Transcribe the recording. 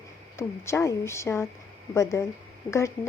तुमच्या आयुष्यात बदल घडणार.